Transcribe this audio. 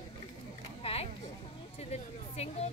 Okay? To the single.